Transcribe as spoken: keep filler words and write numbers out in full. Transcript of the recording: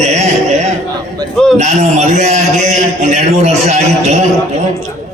ನಾನು ಮದುವೆ ಆಗಿ ಒಂದ್ ಎರಡು ಮೂರು ವರ್ಷ ಆಗಿತ್ತು.